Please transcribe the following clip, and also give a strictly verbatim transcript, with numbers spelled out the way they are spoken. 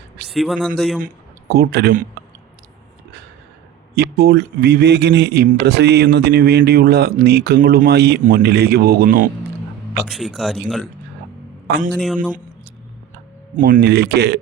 ശിവനന്ദയും കൂട്ടരും ഇപ്പോൾ വിവേകിനെ ഇംപ്രസ് ചെയ്യുന്നതിന് വേണ്ടിയുള്ള നീക്കങ്ങളുമായി മുന്നിലേക്ക് പോകുന്നു. പക്ഷേ കാര്യങ്ങൾ അങ്ങനെയൊന്നും മുന്നിലേക്ക്.